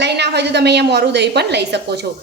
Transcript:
મલાઈ ના હોય તો તમે અહીંયા મોરું દહીં પણ લઈ શકો છો.